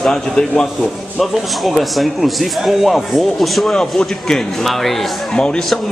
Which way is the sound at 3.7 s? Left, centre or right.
Centre.